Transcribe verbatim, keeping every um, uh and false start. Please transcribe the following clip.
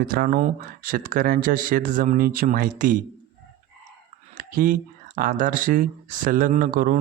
मित्रांनो, शेतकऱ्यांच्या शेतजमिनीची माहिती ही आधारशी संलग्न करून.